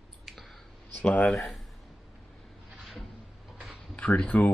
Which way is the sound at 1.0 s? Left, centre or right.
Left.